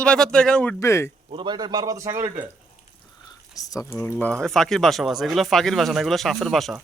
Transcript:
Viper তো এখানে উঠবে। ওরা ভাই এটা মারবাতে সাগর এটা। আস্তাগফিরুল্লাহ, এই ফাঁকির বাসা আছে, এগুলো ফাঁকির বাসা না, এগুলো সাপের বাসা।